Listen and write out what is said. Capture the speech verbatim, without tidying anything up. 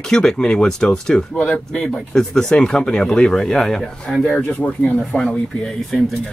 Cubic mini wood stoves too. Well, they're made by Cubic. yeah. It's the same company, I Yeah. believe, right? Yeah, yeah. Yeah, and they're just working on their final E P A. Same thing.